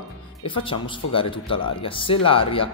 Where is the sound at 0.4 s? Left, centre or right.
Centre.